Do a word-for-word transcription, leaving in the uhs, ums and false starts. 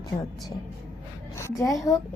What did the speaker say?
হচ্ছে। যাই হোক।